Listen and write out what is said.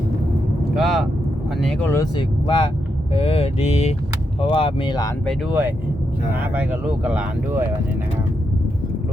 ก็วันนี้ก็รู้สึกว่า เออดี เพราะว่ามีหลานไปด้วย ใช่ น้าไปกับลูกกับหลานด้วยวันนี้นะครับ